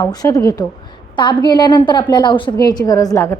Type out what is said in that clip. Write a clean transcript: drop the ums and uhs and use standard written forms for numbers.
औषध घेतो. ताप गेल्यानंतर आपल्याला औषध घ्यायची गरज लागत.